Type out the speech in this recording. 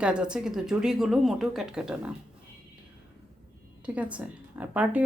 কাজ আছে, কিন্তু জুড়িগুলো মোটেও ক্যাটক্যাটা না, ঠিক আছে। আর পার্টি।